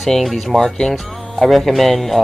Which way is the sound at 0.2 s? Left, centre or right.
Centre.